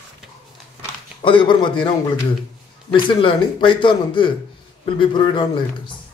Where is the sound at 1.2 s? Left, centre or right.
Left.